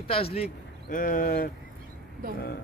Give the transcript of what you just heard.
Etajlik.